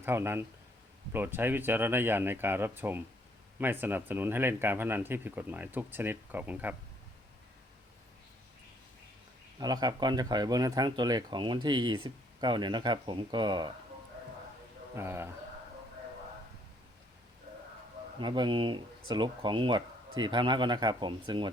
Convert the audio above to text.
เท่านั้น โปรดใช้วิจารณญาณในการรับชม ไม่สนับสนุนให้เล่นการพนันที่ผิดกฎหมายทุกชนิดขอบคุณครับ เอาละครับก่อนจะเขอยเบิ้งในทั้งตัวเลขของวันที่ 29 เนี่ยนะครับ ผมก็ มาเบิ้งสรุปของงวดที่ผ่านมาก่อนนะครับผมซึ่งงวด